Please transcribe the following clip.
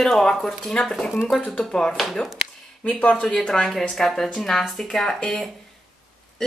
Però a Cortina, perché comunque è tutto porfido, mi porto dietro anche le scarpe da ginnastica e